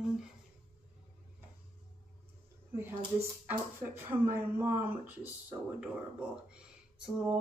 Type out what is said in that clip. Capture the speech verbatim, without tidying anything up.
We have this outfit from my mom, which is so adorable. It's a little